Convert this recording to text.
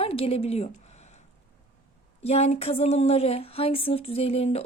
Gelebiliyor. Yani kazanımları hangi sınıf düzeylerinde.